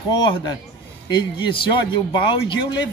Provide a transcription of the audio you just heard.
Corda. Ele disse, olha, o balde eu levei.